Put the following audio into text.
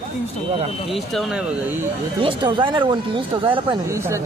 हे बघा. इंस्टा नाही बघा. इंस्टा जाणार वन की इंस्टा जायला पाहिजे.